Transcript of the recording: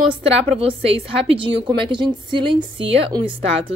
Mostrar pra vocês rapidinho como é que a gente silencia um status.